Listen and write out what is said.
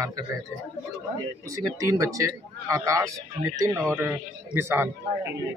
कर रहे थे। उसी में 3 बच्चे आकाश, नितिन और विशाल।